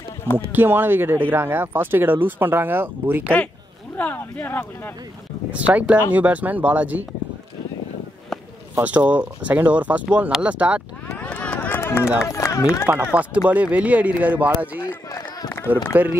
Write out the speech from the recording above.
முக்கியமான விக்கெட் எடுக்கிறாங்க. ஃபர்ஸ்ட் விக்கெட்டை லூஸ் பண்ணுறாங்க பூரிக்கல். ஸ்ட்ரைக்கில் new batsman Balaji. First over, second over first ball நல்ல ஸ்டார்ட். இந்த மீட் பண்ண ஃபர்ஸ்ட் பாலே வெளியே அடி இருக்காரு பாலாஜி. ஒரு பெரிய